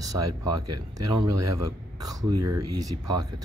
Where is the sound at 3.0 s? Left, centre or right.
Right.